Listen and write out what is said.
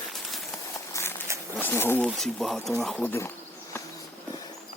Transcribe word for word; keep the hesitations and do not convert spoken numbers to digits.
Красноголовців багато знаходив.